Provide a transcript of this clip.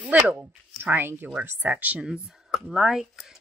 Little triangular sections like